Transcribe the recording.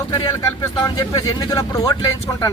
సౌకర్యాలు కల్పిస్తామని చెప్పేసి ఎన్నికలప్పుడు ఓట్లు వేయించుకుంటాను.